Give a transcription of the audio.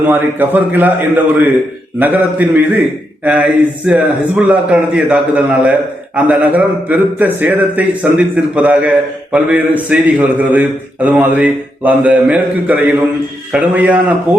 மாதிரி கஃபர்கிலா என்ற ஒரு நகரத்தின் மீது ஹிஸ்புல்லாக்கள் நடத்திய தாக்குதல்னால அந்த நகரம் பெருத்த சேதத்தை சந்தித்திருப்பதாக பல்வேறு செய்திகள் வருகிறது. அது மாதிரி அந்த மேற்கு கரையிலும் கடுமையான போர்.